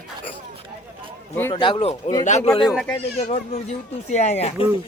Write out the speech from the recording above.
મોટો ડાગલો, ઓલો ડાગલો લેવો. કહી દેજે, રોજનું જીવતું છે અહીંયા.